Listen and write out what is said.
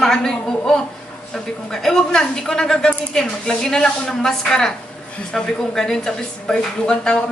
Maano yung, oo. Sabi ko, ay wag na, hindi ko na gagamitin. Maglagay na lang ako ng mascara. Sabi ko ganun, sabi, lugan tawa kami.